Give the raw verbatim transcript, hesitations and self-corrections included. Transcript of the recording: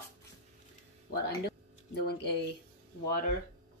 What I'm doing a water.